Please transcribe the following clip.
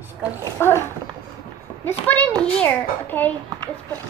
Let's put in here, okay? Let's put.